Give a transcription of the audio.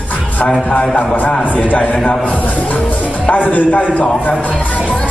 ใครทายต่ำกว่า 5 เสียใจนะครับ ใต้สะดือ 92 ครับ